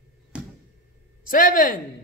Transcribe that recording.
7.